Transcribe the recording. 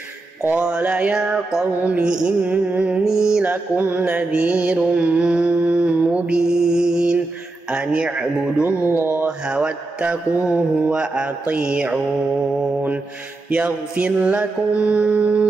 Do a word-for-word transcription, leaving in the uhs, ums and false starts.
قال يا قوم إني لكم نذير مبين أن اعبدوا الله واتقوه وأطيعون يغفر لكم.